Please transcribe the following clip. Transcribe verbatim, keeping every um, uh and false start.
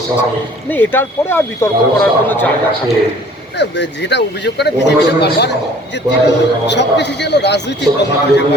না, এটার পরে আর বিতর্ক করার কোনো জায়গা থাকে না। না, যেটা অভিযোগ করে বিজেপি বারবার যে তৃণমূল সব কিছু যেন রাজনৈতিক রঙ খুঁজে পায়।